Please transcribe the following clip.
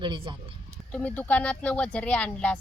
सगळी जाते. तुम्ही दुकानातनं वजरे आणला.